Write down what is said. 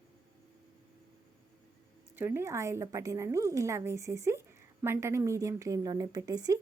చూడండి, ఆయిల్లో పట్టినన్ని ఇలా వేసేసి మంటని మీడియం ఫ్లేమ్లోనే పెట్టేసి.